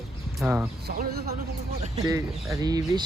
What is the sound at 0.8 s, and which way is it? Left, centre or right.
Speech, right.